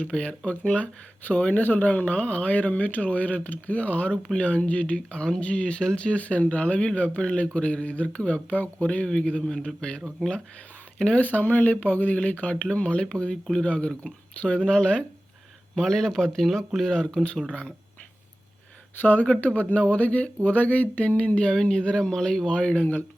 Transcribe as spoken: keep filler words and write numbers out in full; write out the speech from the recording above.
பெயர். ஓகேங்களா? ஸோ என்ன சொல்கிறாங்கன்னா, ஆயிரம் மீட்டர் உயரத்திற்கு ஆறு புள்ளி அஞ்சு டி அஞ்சு செல்சியஸ் என்ற அளவில் வெப்பநிலை குறைகிறது. இதற்கு வெப்ப குறைவு விகிதம் என்று பெயர். ஓகேங்களா? எனவே சமநிலை பகுதிகளை காட்டிலும் மலைப்பகுதி குளிராக இருக்கும். ஸோ இதனால் மலையில் பார்த்தீங்கன்னா குளிராக இருக்குன்னு சொல்கிறாங்க. ஸோ அதுக்கடுத்து பார்த்தீங்கன்னா உதகை உதகை தென்னிந்தியாவின் இதர மலை வாழிடங்கள்.